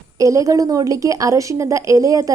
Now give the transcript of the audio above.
ಎಲೆಗಳು ನೋಡಲಿಕ್ಕೆ ಅರಶಿನದ ಎಲೆಯ.